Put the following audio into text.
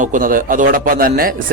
നോക്കുന്നത്. അതോടൊപ്പം തന്നെ.